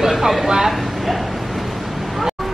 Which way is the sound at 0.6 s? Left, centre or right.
Centre.